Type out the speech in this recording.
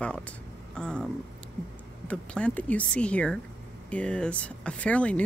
About. The plant that you see here is a fairly new